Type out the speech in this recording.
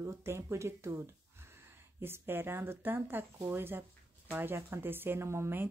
O tempo de tudo. Esperando tanta coisa pode acontecer no momento.